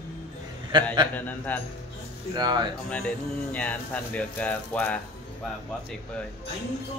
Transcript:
Và gia đình anh Thành. Rồi. Hôm nay đến nhà anh Thành được quà quá tuyệt vời.